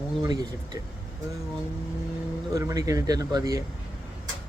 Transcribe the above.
3 മണിക്ക് ഷിഫ്റ്റ്. 1 മണിക്ക് എണീറ്റാലും പതിയെ.